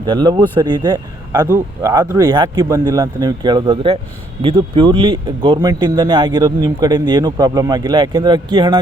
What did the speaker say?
ಎಲ್ಲವೂ ಸರಿ ಇದೆ. ಅದು ಆದರೂ ಯಾಕೆ ಬಂದಿಲ್ಲ ಅಂತ ನೀವು ಕೇಳೋದಾದರೆ, ಇದು ಪ್ಯೂರ್ಲಿ ಗೌರ್ಮೆಂಟಿಂದನೇ ಆಗಿರೋದು, ನಿಮ್ಮ ಕಡೆಯಿಂದ ಏನೂ ಪ್ರಾಬ್ಲಮ್ ಆಗಿಲ್ಲ. ಯಾಕೆಂದರೆ ಅಕ್ಕಿ ಹಣ.